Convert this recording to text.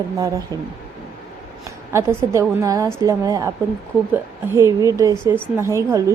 करणार आहे. आता सध्या उन्हाळा असल्यामुळे आपण खूप हेवी ड्रेसेस नाही घालू.